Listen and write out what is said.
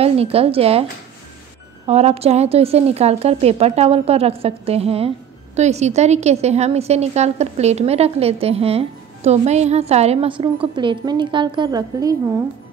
Oil निकल जाए। और आप चाहें तो इसे निकालकर पेपर टॉवल पर रख सकते हैं। तो इसी तरीके से हम इसे निकालकर प्लेट में रख लेते हैं। तो मैं यहाँ सारे मशरूम को प्लेट में निकाल कर रख ली हूँ।